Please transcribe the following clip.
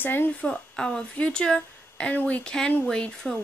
Excited for our future, and we can't wait for.